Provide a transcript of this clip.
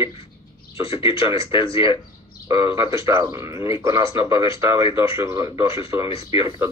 Što se tiče anestezije, znate šta, niko nas ne obaveštava i došli su vam iz Pirota.